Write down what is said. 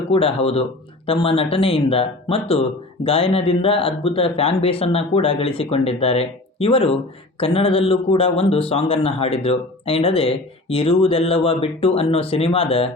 ಕೂಡ ಹೌದು. ತಮ್ಮ ನಟನೆಯಿಂದ ಮತ್ತು ಗಾಯನದಿಂದ ಅದ್ಭುತ ಫ್ಯಾನ್ ಬೇಸನ್ನು ಕೂಡ ಗಳಿಸಿಕೊಂಡಿದ್ದಾರೆ. ಇವರು ಕನ್ನಡದಲ್ಲೂ ಕೂಡ ಒಂದು ಸಾಂಗನ್ನು ಹಾಡಿದರು. ಆ್ಯಂಡ್ ಅದೇ ಇರುವುದೆಲ್ಲವ ಬಿಟ್ಟು ಅನ್ನೋ ಸಿನಿಮಾದ.